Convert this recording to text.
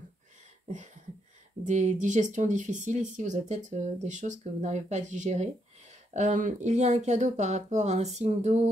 Des digestions difficiles. Ici, vous avez peut-être des choses que vous n'arrivez pas à digérer. Il y a un cadeau par rapport à un signe d'eau.